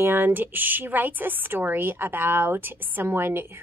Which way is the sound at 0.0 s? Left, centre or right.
Right.